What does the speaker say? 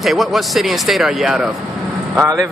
Okay, what city and state are you out of? I live